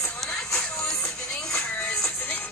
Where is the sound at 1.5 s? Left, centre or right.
Centre.